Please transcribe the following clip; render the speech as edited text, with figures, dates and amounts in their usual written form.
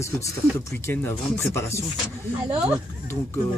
De Startup Weekend avant de préparation. Donc.